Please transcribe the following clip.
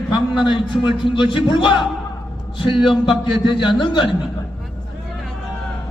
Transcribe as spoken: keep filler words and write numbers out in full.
광란의 춤을 춘 것이 불과 칠 년밖에 되지 않는 거 아닙니까?